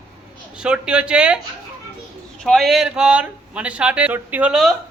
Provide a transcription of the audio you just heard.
ষট্টি হচ্ছে ছয়ের ঘর, মানে 60-এর ষট্টি হলো।